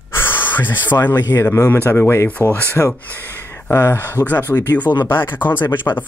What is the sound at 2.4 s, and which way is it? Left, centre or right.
Speech, left.